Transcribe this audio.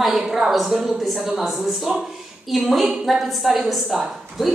Має право звернутися до нас з листом, і ми на підставі листа.